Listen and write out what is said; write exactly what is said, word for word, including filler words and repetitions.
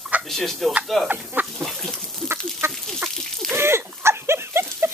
This shit's still stuck.